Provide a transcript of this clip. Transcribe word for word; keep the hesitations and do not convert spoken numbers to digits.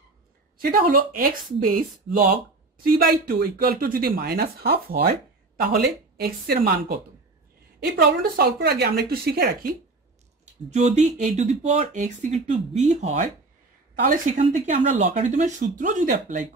সেটা হলো x base log three by two equal to যদি মাইনাস হাফ হয়, তাহলে এক্স এর মান কত? এই প্রবলেমটা সলভ করার আগে আমরা একটু শিখে রাখি, যদি a to the power x equal to b হয়, তাহলে সেখান থেকে আমরা লগারিদমের সূত্র যদি অ্যাপ্লাই।